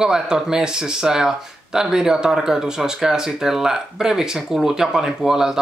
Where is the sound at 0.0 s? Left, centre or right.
Centre.